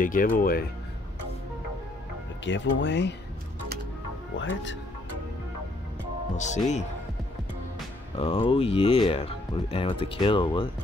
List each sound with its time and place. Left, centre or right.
0.0 s speech: left
2.4 s speech: left
4.4 s speech: left
6.3 s speech: left
8.2 s speech: left